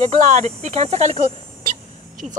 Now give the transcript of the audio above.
Yuh glad? Yuh can tek a likkle, Jesus.